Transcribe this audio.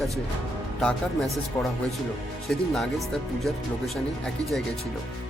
কাছে টাকার মেসেজ করা হয়েছিল, সেদিন নাগেশ তার পূজার লোকেশনে একই জায়গায় ছিল।